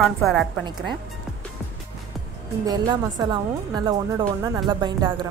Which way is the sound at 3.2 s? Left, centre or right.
Centre.